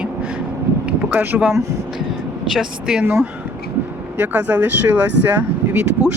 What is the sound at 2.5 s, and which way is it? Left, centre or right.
Speech, centre.